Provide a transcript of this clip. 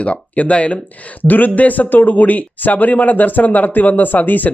എന്തായാലും ദുരുദ്ദേശത്തോടുകൂടി ശബരിമല ദർശനം നടത്തി വന്ന സതീശൻ.